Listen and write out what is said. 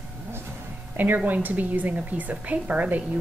And you're going to be using a piece of paper that you